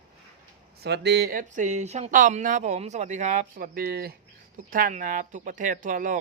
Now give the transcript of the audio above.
สวัสดี FC ช่างต้อมนะครับผม สวัสดีครับ สวัสดีทุกท่านนะครับ ทุกประเทศทั่วโลก